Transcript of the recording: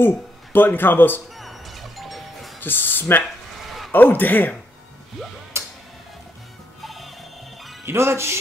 Ooh, button combos. Just smack. Oh, damn. You know that